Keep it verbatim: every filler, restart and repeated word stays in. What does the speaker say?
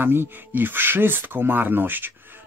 I wszystko marność.